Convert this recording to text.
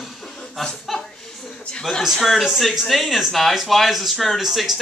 But the square root of 16 is nice. Why is the square root of 16?